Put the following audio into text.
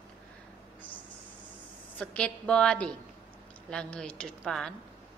Skateboarding là người trượt ván.